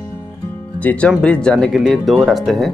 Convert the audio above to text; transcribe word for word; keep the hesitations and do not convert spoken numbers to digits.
Chicham bridge जाने के लिए दो रास्ते हैं।